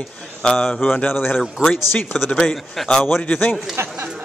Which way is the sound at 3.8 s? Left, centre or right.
Right.